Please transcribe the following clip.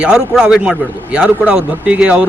ಯಾರು ಕೂಡ ಅವಾಯ್ಡ್ ಮಾಡಬಾರ್ದು. ಯಾರು ಕೂಡ ಅವ್ರ ಭಕ್ತಿಗೆ ಅವ್ರ.